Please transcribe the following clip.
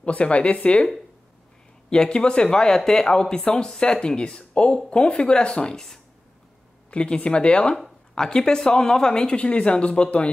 Você vai descer e aqui você vai até a opção Settings ou Configurações. Clique em cima dela. Aqui, pessoal, novamente utilizando os botões